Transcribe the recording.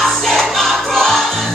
I said my brother.